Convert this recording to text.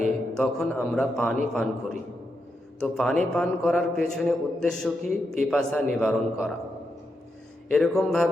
তখন আমরা পানি পান করি। তো পানি পান করার পেছনে উদ্দেশ্য কি? পিপাসা নিবারণ করা। এরকমভাবে।